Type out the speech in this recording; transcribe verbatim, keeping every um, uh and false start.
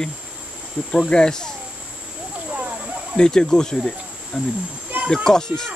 We progress, nature goes with it. I mean, the cost is.